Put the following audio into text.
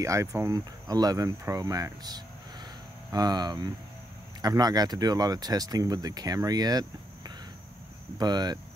iPhone 11 Pro Max. I've not got to do a lot of testing with the camera yet, but